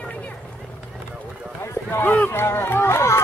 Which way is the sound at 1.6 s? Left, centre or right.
Left.